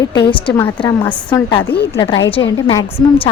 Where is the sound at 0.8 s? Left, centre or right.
Centre.